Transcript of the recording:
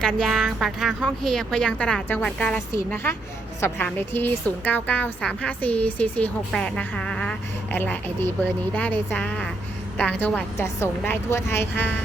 การยางปากทางห้องเฮียพยางตลาดจังหวัดกาฬสินธุ์นะคะ สอบถามได้ที่ 0993544468 นะคะ add ไลน์ ID เบอร์นี้ได้เลยจ้า ต่างจังหวัดจะส่งได้ทั่วไทยค่ะ